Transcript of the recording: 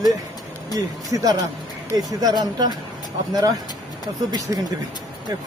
Caesar run, এই caesar রানটা আপনারা 24 second দেবেন।